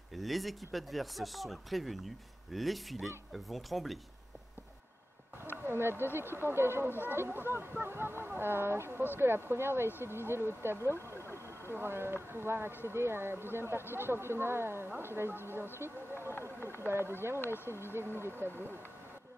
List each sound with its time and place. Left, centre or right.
0.1 s speech: centre
5.6 s speech: right
11.1 s vehicle: left
11.7 s speech: right